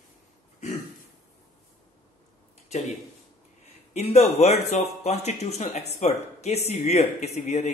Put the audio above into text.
चलिए, in the words of constitutional expert KC Wheare, KC Wheare.